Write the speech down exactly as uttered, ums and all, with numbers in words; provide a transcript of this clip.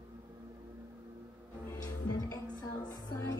Then exhale, side.